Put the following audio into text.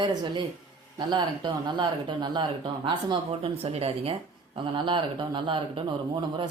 பேரை சொல்லி நல்லா இருக்கட்டும், நல்லா இருக்கட்டும், நல்லா இருக்கட்டும், நாசமாக போட்டுன்னு சொல்லிடாதீங்க. அவங்க நல்லா இருக்கட்டும், நல்லா இருக்கட்டும்னு ஒரு 3 முறை.